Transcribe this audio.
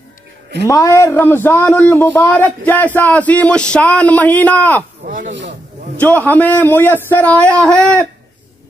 माह रमजानुल मुबारक जैसा अजीम शान महीना जो हमें मुयस्सर आया है।